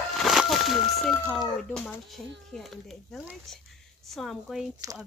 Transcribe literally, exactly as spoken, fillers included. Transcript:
Hope you've seen how we do mulching here in the village. So I'm going to a